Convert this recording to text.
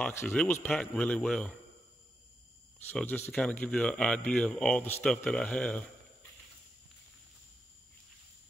Boxes. It was packed really well. So just to kind of give you an idea of all the stuff that I have.